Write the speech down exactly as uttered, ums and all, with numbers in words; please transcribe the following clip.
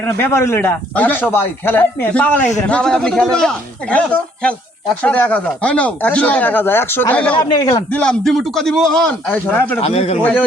ব্যাপার হইলো এটা। একশো ভাই খেলেন। পাগল হয়ে গেছেন। না ভাই, আপনি খেলেন। খেল তো, খেল। একশোতে এক হাজার। হ্যাঁ নাও। একশোতে এক হাজার, একশোতে এক হাজার। আপনি খেলেন। দিলাম, দিমু টুকা দিমু হন। এই শোনো। আমি ওই যে।